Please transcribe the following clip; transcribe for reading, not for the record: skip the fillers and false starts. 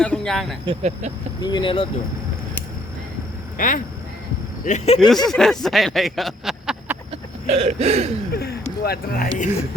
ถุงยางน่ะ มีอยู่ในรถอยู่ ฮะ ใส่อะไรครับ กลัวอะไร